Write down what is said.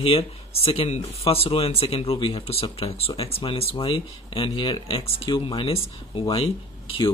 Here first row and second row we have to subtract, so x minus y, and here x cube minus y cube.